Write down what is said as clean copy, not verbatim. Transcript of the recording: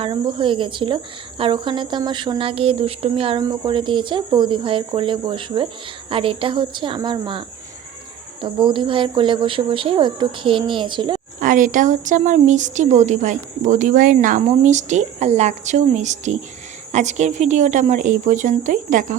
আরম্ভ হয়ে গেছিলো। আর ওখানে তো আমার সোনা গিয়ে দুষ্টুমি আরম্ভ করে দিয়েছে, বৌদি ভাইয়ের কোলে বসবে। আর এটা হচ্ছে আমার মা। তো বৌদি ভাইয়ের কোলে বসে বসেই ও একটু খেয়ে নিয়েছিল। আর এটা হচ্ছে আমার মিষ্টি বৌদি ভাই। বৌদি ভাইয়ের নামও মিষ্টি আর লাগছেও মিষ্টি। আজকের ভিডিওটা আমার এই পর্যন্তই। দেখা।